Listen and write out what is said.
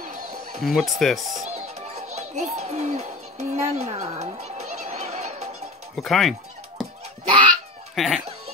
And what's this? This is Num Nom. What kind?